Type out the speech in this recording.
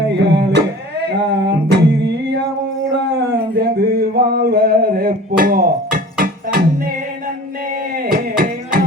நான் பிரியமுடன் சேர்ந்து வாழ்வதெப்போ? தன்னே நன்னே.